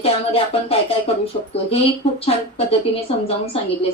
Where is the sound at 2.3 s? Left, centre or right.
Centre.